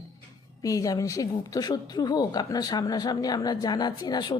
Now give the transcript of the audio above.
পেয়ে যাবেন। সে গুপ্ত শত্রু হোক, আপনার সামনাসামনি আপনার জানা চেনা।